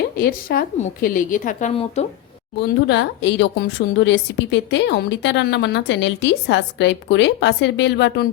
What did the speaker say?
এর স্বাদ মুখে লেগে থাকার মতো। বন্ধুরা, এই রকম সুন্দর রেসিপি পেতে অমৃতা রান্নাবান্না চ্যানেলটি সাবস্ক্রাইব করে পাশের বেল বাটন।